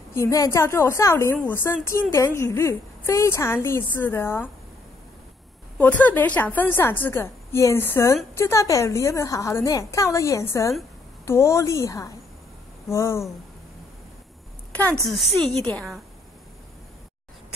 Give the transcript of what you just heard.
影片叫做《少林武僧经典语录》，非常励志的哦。我特别想分享这个眼神，就代表你有没有好好的念。看我的眼神多厉害，哇哦！看仔细一点啊。